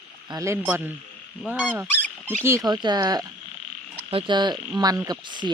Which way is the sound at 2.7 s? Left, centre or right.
Centre.